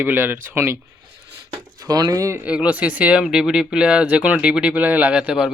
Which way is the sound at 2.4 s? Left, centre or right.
Centre.